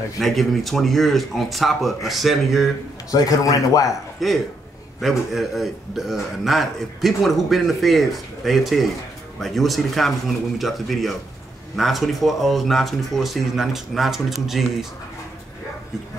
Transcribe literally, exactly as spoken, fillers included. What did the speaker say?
And they giving me twenty years on top of a seven year. So they could have ran the wild. Yeah. They was uh, uh, uh, a nine. If people who been in the feds, they'll tell you. Like, you will see the comments when, when we drop the video. nine twenty-four O's, nine twenty-four C's, nine twenty-two G's. You,